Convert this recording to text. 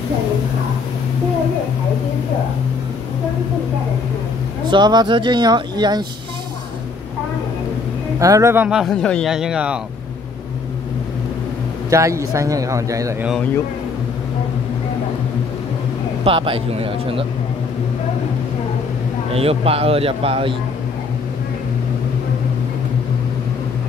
沙发车就要依然，瑞芳809依然线港，嘉义三线港嘉义的有800公里全的，也有82加821。